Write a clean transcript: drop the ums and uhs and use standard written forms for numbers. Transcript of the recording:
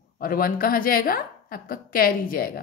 और 1 कहाँ जाएगा, आपका कैरी जाएगा।